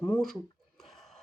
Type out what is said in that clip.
Можуть.